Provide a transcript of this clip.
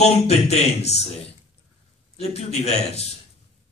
Competenze, le più diverse.